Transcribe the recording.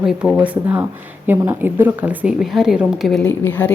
వైపు వసుధ, యమున ఇద్దరు కలిసి విహారీ రూమ్కి వెళ్ళి విహారీ.